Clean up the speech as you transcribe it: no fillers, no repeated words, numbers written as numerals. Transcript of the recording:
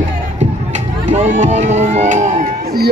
Nama, nama.